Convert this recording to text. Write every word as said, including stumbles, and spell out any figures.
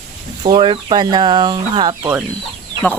four pa ng hapon.